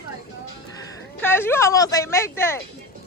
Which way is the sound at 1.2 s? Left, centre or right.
Centre.